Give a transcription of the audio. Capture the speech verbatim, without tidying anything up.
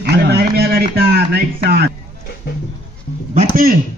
அருமை அருமையாக அடித்தார். Night shot. பத்து.